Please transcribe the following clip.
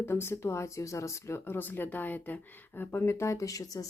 Там ситуацію зараз розглядаєте. Пам'ятайте, що це.